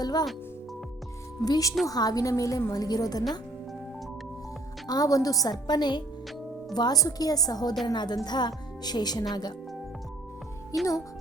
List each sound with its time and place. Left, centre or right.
0.0 s music: left
1.4 s a woman's voice: left
4.9 s a woman's voice: left
6.7 s a woman's voice: left
10.7 s a woman's voice: left